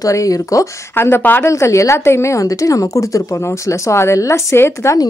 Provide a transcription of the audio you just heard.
வரையும் இருக்கோ அந்த பாடல்கள் எல்லாத்தையுமே வந்துட்டு நம்ம கொடுத்துருப்போம் நோட்ஸில். ஸோ அதெல்லாம் சேர்த்து தான் நீங்கள்.